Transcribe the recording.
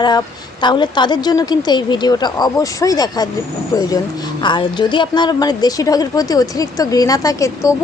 খারাপ, তাহলে তাদের জন্য কিন্তু এই ভিডিওটা অবশ্যই দেখার প্রয়োজন। আর যদি আপনার মানে দেশি ডগের প্রতি অতিরিক্ত ঘৃণা থাকে, তবু।